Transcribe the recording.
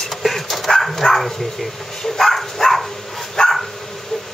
よしよしよし。